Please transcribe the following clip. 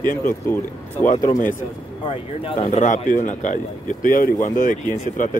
Septiembre, octubre, 4 meses. Tan rápido en la calle. Yo estoy averiguando de quién se trata.